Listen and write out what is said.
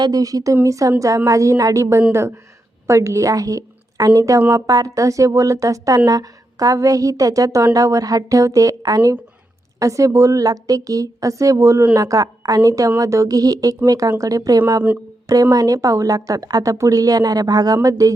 त्या दिवशी तुम्ही समजा माझी नाडी बंद पडली आहे. आणि तेव्हा पार्थ असे बोलत असताना काव्याही त्याच्या तोंडावर हात ठेवते आणि असे बोलू लागते की असे बोलू नका. आणि तेव्हा दोघेही एकमेकांकडे प्रेमाने पाहू लागतात. आता पुढील येणाऱ्या भागामध्ये.